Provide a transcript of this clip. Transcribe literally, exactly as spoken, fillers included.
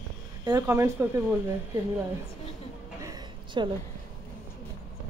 এবার কমেন্টস করতে বলবে কেমনি লাগছে। চলো।